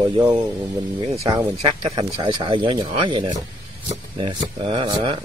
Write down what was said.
Vô mình miễn sao mình sắc cái thành sợi sợi nhỏ nhỏ vậy nè. Nè, đó, đó.